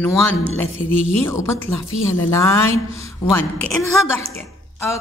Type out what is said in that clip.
1 ل 3 وبطلع فيها ل line 1 كأنها ضحكة.